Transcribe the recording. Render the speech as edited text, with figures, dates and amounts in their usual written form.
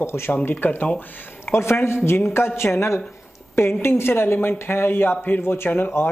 खुशामदीद करता हूं। और फ्रेंड्स, जिनका चैनल पेंटिंग से रेलेवेंट है या फिर वो चैनल।